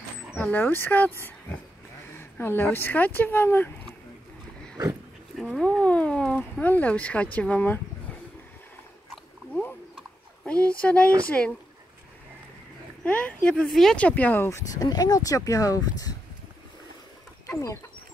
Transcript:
Hallo schat. Hallo schatje van me. Oh, hallo schatje van me. Oh, je zo naar je zin? Hè? Je hebt een veertje op je hoofd. Een engeltje op je hoofd. Kom hier.